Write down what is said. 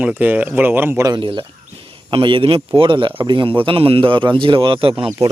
உங்களுக்கு இவ்வளோ உரம் போட வேண்டியதில்லை. நம்ம எதுவுமே போடலை அப்படிங்கும்போது தான் நம்ம இந்த ஒரு 5 கிலோ உரத்தை இப்போ நான் போடுறேன்.